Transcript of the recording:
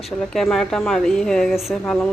আসলে ক্যামেরাটা আমার হয়ে গেছে, ভালো।